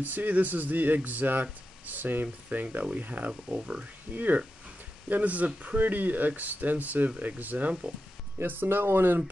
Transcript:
See, this is the exact same thing that we have over here. And this is a pretty extensive example. Yes, so now on in